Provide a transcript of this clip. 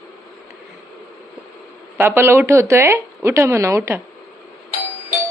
पापाला उठवतोय. उठा म्हणा, उठा.